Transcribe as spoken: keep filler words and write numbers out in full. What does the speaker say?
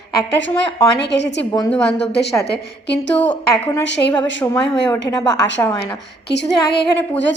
একটা সময় অনেক এসেছি বন্ধু বান্ধবদের সাথে, কিন্তু এখন আর সেইভাবে সময় হয়ে ওঠে না বা আসা হয় না। কিছুদিন আগে এখানে পুজো।